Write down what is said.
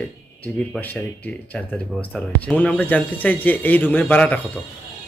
টিভির পাশে আরেকটি চার্জারের ব্যবস্থা রয়েছে। আমরা জানতে চাই যে এই রুমের ভাড়াটা কত?